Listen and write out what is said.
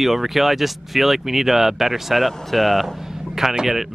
Overkill. I just feel like we need a better setup to kind of get it